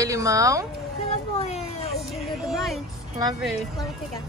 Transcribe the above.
Limão. Você lavou o brinquedo do Brian? Lavei. Vou pegar.